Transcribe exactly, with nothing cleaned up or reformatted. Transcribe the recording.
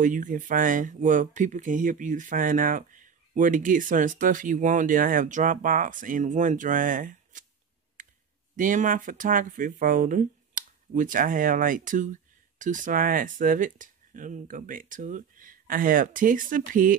You can find, well, people can help you to find out where to get certain stuff you want. Then I have Dropbox and OneDrive. Then my photography folder, which I have like two, two slides of it. Let me go back to it. I have text to pic.